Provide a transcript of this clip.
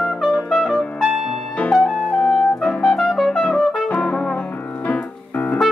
(no speech)